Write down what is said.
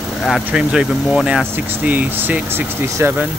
Our trims are even more now, 66, 67.